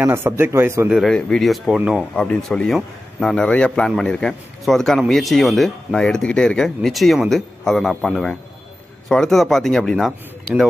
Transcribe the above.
Subject wise வந்து videos போடணும் அப்படின்னு சொல்லியும் நான் நிறையா பிளான் பண்ணியிருக்கேன். ஸோ அதுக்கான முயற்சியும் வந்து நான் எடுத்துக்கிட்டே இருக்கேன். நிச்சயம் வந்து அதை நான் பண்ணுவேன். ஸோ அடுத்ததாக பார்த்தீங்க அப்படின்னா இந்த